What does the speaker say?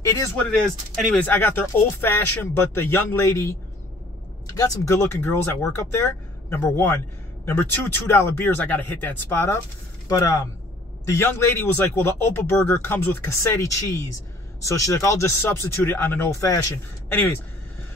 It is what it is. Anyways, I got their old fashioned, but the young lady got some good looking girls that work up there. Number one. Number two, $2 beers. I got to hit that spot up. But the young lady was like, well, the Opa Burger comes with Cassetti cheese. So she's like, I'll just substitute it on an old fashioned. Anyways,